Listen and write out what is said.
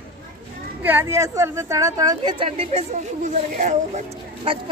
गाड़ी असल में तड़ा तड़प के चड्डी पे सो के गुजर गया वो बच्चा। बचपन।